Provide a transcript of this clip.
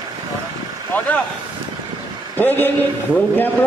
Order. Taking roll camera.